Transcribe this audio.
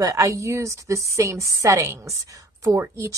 But I used the same settings for each